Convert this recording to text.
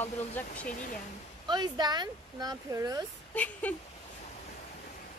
Kaldırılacak bir şey değil yani. O yüzden ne yapıyoruz?